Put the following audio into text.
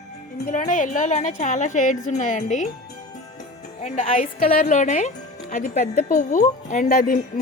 ఇందులోనే ఎల్లోలోనే చాలా షేడ్స్ ఉన్నాయండి. అండ్ ఐస్ కలర్లోనే అది పెద్ద పువ్వు అండ్ అది.